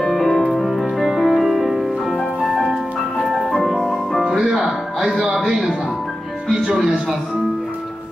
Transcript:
それでは相沢レイナさん、スピーチをお願いします。